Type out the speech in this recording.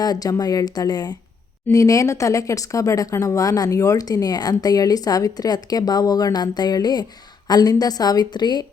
ಅಜ್ಜಮ್ಮ ಹೇಳ್ತಾಳೆ. ನೀನೇನು ತಲೆ ಕೆಡ್ಸ್ಕೋಬೇಡ ಕಣವ್ವ, ನಾನು ಹೇಳ್ತೀನಿ ಅಂತ ಹೇಳಿ ಸಾವಿತ್ರಿ ಅದಕ್ಕೆ ಬಾ ಹೋಗೋಣ ಅಂತ ಹೇಳಿ ಅಲ್ಲಿಂದ ಸಾವಿತ್ರಿ.